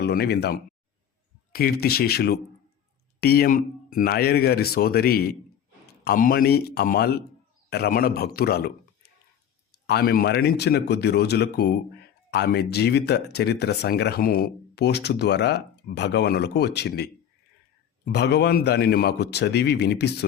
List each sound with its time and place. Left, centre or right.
0.0 s speech: left
9.8 s speech: left